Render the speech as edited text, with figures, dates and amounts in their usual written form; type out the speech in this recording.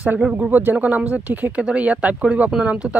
Self help গ্ৰুপত যেনেকুৱা নাম আছে, ঠিক একেদৰে ইয়াত টাইপ কৰিব আপোনাৰ নামটো।